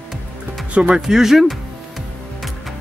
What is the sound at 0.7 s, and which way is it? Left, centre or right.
Speech, centre.